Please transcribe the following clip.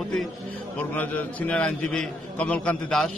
বরগুনার সিনিয়র আইনজীবী কমলকান্তি দাস।